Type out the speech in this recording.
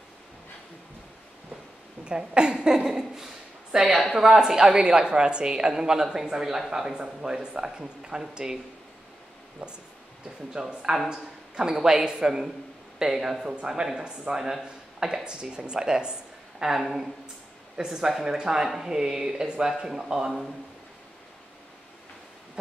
Okay. So yeah, variety. I really like variety, and one of the things I really like about being self-employed is that I can kind of do lots of different jobs. And coming away from being a full-time wedding dress designer, I get to do things like this. This is working with a client who is working on